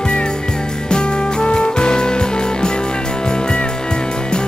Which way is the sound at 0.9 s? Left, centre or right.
Left.